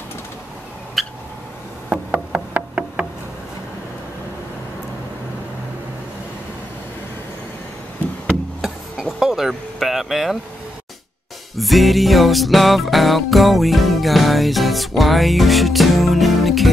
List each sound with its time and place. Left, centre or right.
1.0 s cat: centre
2.1 s wood block: centre
8.5 s a sound: centre
11.5 s music: centre